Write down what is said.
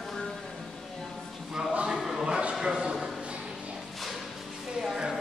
Work and, yeah. Well, see, for the last couple of